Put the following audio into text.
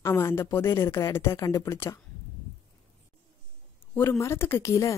அவன் அந்த புதையல் இருக்கிற இடத்த கண்டுபிடிச்சான். ஒரு மரத்துக்கு கீழே.